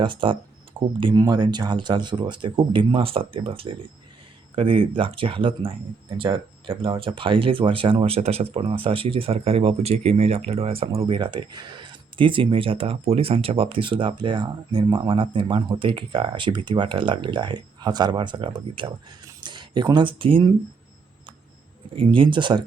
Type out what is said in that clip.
असतात, खूप ढिम्म त्यांची हालचाल सुरू असते, खूप ढिम्म असतात ते बसलेले, कधी जागची हलत नाही. त्यांच्या टेबलावरच्या फाईलीच वर्षानुवर्ष तशाच पडून असं अशी जी सरकारी बाबूची एक इमेज आपल्या डोळ्यासमोर उभी राहते, तीच इमेज आता पोलिसांच्या बाबतीतसुद्धा आपल्या मनात निर्माण होते की काय अशी भीती वाटायला लागलेली आहे हा कारभार सगळा बघितल्यावर. एकूणच 3 इंजिनचं.